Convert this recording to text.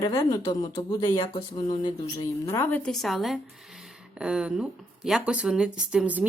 Перевернутому, то буде якось воно не дуже їм нравитися, але ну, якось вони з тим.